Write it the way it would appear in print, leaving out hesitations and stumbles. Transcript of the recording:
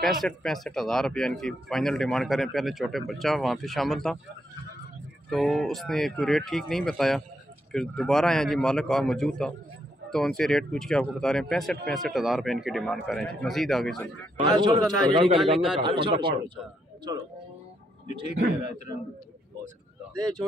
65-65 हज़ार रुपया इनकी फाइनल डिमांड करें। पहले छोटे बच्चा वहाँ पे शामिल था तो उसने कोई रेट ठीक नहीं बताया, फिर दोबारा आया जी, मालिक आप मौजूद था तो उनसे रेट पूछ के आपको बता रहे हैं। 65-65 हज़ार रुपये इनकी डिमांड करें जी। मज़ीद आगे चलते हैं। ठीक है।